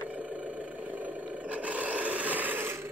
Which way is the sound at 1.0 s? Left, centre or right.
Right.